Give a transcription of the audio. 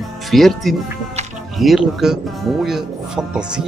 14 heerlijke, mooie fantasie.